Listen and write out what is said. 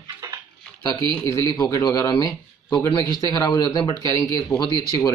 ताकि easily pocket वगैरह में, पॉकेट में खींचते ख़राब हो जाते हैं, but carrying case बहुत ही अच्छी क्वालिटी।